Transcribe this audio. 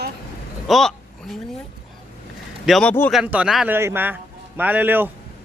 โอ้มานี่มานี่ เดี๋ยวมาพูดกันต่อหน้าเลยมา มาเร็วๆ